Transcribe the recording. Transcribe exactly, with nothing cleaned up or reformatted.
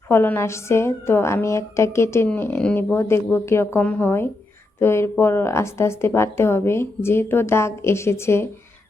ফলন আসছে। তো আমি একটা কেটে নিব, দেখব কীরকম হয়। তো এরপর আস্তে আস্তে পারতে হবে, যেহেতু দাগ এসেছে।